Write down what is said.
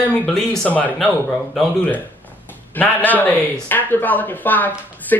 Me? Believe somebody. No, bro. Don't do that. Not nowadays. So after about like 5-6